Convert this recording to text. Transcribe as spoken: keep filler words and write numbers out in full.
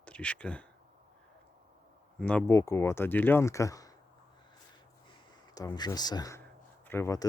Трішки набокувата ділянка. Там вже все приватизовано.